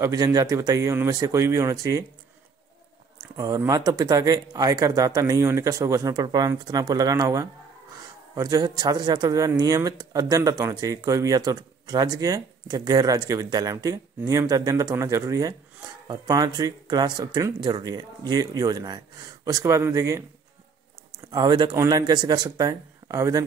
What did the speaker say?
अभी जनजाति बताइए, उनमें से कोई भी होना चाहिए। और माता पिता के आयकर दाता नहीं होने का स्वघोषणा प्रमाण पत्र आपको लगाना होगा। और जो है छात्र छात्रा द्वारा नियमित अध्ययनरत होना चाहिए, कोई भी या तो राजकीय या गैर राजकीय विद्यालय में, ठीक है, नियमित अध्ययनरत होना जरूरी है। और 5वीं क्लास उत्तीर्ण जरूरी है, ये योजना है। उसके बाद में देखिए आवेदक ऑनलाइन कैसे कर सकता है आवेदन।